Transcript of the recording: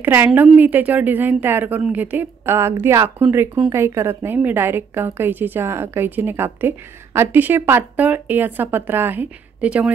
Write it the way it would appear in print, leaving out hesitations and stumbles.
एक रँडम मी त्याच्यावर डिझाईन तयार करून घेते. अगदी आखून रेखून काही करत नाही, मी डायरेक्ट कैचीने कापते. अतिशय पातळ याचा पत्रा आहे, त्याच्यामुळे.